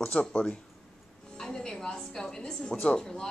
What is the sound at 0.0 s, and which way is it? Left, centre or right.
Speech, centre.